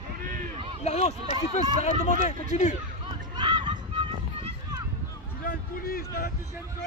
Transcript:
Hilario, c'est pas sifflé, ça sert à rien de demander, continue. Il a une coulisse dans la deuxième zone.